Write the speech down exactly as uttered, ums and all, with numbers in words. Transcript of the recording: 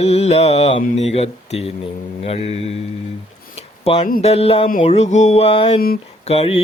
നികത്തി നിങ്ങൾ. പണ്ടെല്ലാം ഒഴുകുവാൻ കഴി.